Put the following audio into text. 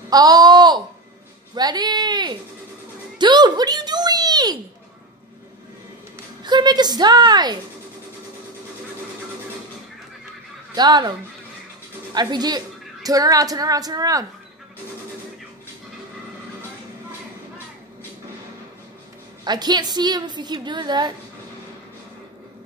Oh! Ready! Dude, what are you doing? You're gonna make us die! Got him. RPG, turn around, turn around, turn around. I can't see him if you keep doing that.